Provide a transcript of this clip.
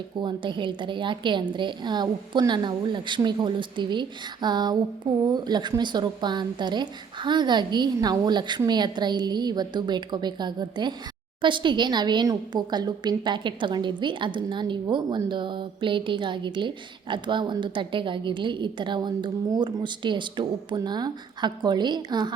ಅಂತ ಹೇಳ್ತಾರೆ. ಯಾಕೆ ಅಂದರೆ ಉಪ್ಪನ್ನು ನಾವು ಲಕ್ಷ್ಮಿಗೆ ಹೋಲಿಸ್ತೀವಿ. ಉಪ್ಪು ಲಕ್ಷ್ಮೀ ಸ್ವರೂಪ ಅಂತಾರೆ. ಹಾಗಾಗಿ ನಾವು ಲಕ್ಷ್ಮಿ ಹತ್ರ ಇಲ್ಲಿ ಇವತ್ತು ಬೇಡ್ಕೋಬೇಕಾಗುತ್ತೆ. ಫಸ್ಟಿಗೆ ನಾವೇನು ಉಪ್ಪು ಕಲ್ಲುಪ್ಪಿನ ಪ್ಯಾಕೆಟ್ ತೊಗೊಂಡಿದ್ವಿ, ಅದನ್ನು ನೀವು ಒಂದು ಪ್ಲೇಟಿಗಾಗಿರಲಿ ಅಥವಾ ಒಂದು ತಟ್ಟೆಗಾಗಿರಲಿ ಈ ಥರ ಒಂದು 3 ಮುಷ್ಟಿಯಷ್ಟು ಉಪ್ಪನ್ನ ಹಾಕ್ಕೊಳ್ಳಿ.